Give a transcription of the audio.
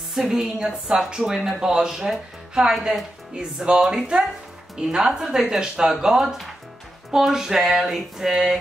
Svinjac, sačuvaj me Bože. Hajde, izvolite i nacrtajte šta god poželite.